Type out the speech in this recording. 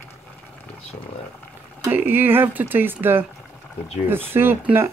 Get some of that. You have to taste the juice, the soup, yeah.